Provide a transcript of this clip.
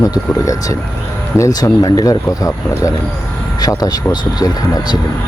করে গেছেন। নেলসন ম্যান্ডেলার কথা আপনারা জানেন, 27 বছর জেলখানা ছিলেন।